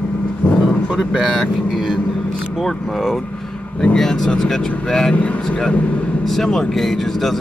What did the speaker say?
So I'm gonna put it back in sport mode again, so it's got your vacuum, it's got similar gauges, doesn't